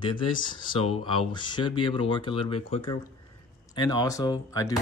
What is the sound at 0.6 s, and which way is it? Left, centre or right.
Speech, left.